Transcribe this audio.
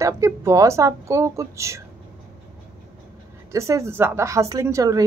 आपके बॉस आपको कुछ जैसे ज़्यादा हसलिंग चल रही।